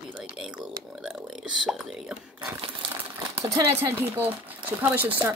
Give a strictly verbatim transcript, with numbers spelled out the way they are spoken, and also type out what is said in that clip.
Like angle a little more that way. So there you go. So ten out of ten people. So we probably should start.